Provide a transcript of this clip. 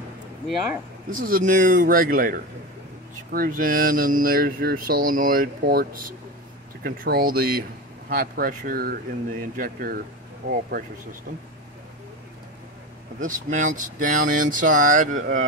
We are. This is a new regulator. Screws in, and there's your solenoid ports to control the high pressure in the injector oil pressure system. This mounts down inside.